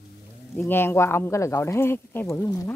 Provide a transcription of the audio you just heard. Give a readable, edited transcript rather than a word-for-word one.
Đi ngang qua ông cái là gọi đấy cái cây bự mà.